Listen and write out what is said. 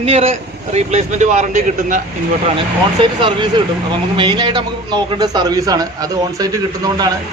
Year replacement warranty കിട്ടുന്ന ഇൻവെർട്ടറാണ്. On site service കിട്ടും. അപ്പോൾ നമുക്ക് മെയിനായിട്ട് നമുക്ക് നോക്കേണ്ടത് സർവീസാണ്. അത് ഓൺ സൈറ്റ് കിട്ടുന്നതുകൊണ്ടാണ്.